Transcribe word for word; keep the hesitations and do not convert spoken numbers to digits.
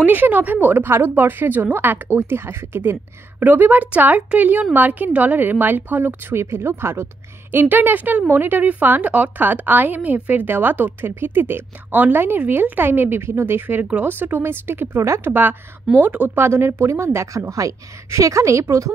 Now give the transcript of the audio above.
উনিশে নভেম্বর ভারতবর্ষের জন্য এক ঐতিহাসিক দিন। রবিবার চার ট্রিলিয়ন মার্কিন ডলারের মাইলফলক ছুঁয়ে ফেলল ভারত। International monetary fund অর্থাৎ আইএমএফ এর দেওয়া তথ্যের ভিত্তিতে অনলাইনে রিয়েল টাইমে বিভিন্ন দেশের gross domestic product বা মোট উৎপাদনের পরিমাণ দেখানো হয়। সেখানেই প্রথম।